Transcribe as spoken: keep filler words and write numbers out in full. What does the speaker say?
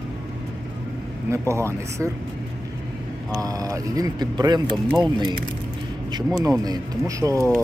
Непоганий сир. А, і він під брендом No Name. Чому No Name? Тому що